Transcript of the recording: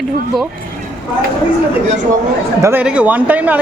ঢুকবো। দাদা, এটা কি ওয়ান টাইম না?